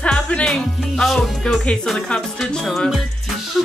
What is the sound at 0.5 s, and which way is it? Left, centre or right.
Speech, centre.